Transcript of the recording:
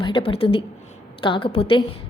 బయటపడుతుంది. కాకపోతే.